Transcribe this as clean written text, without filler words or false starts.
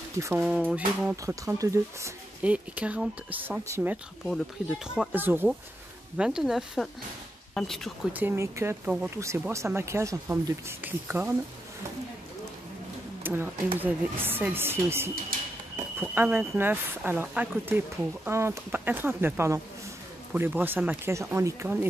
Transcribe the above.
Qui font environ entre 32 et 40 cm pour le prix de 3,29 €. Un petit tour côté make-up, on retrouve ces brosses à maquillage en forme de petite licorne. Alors, et vous avez celle-ci aussi pour 1,29 €. Alors à côté pour 1,39 pardon, pour les brosses à maquillage en licorne. Et